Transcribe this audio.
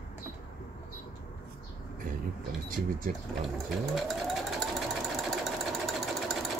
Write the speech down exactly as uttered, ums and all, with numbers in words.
예, 육 번의 지그재그 방지.